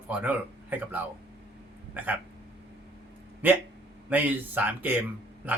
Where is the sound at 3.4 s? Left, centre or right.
Centre.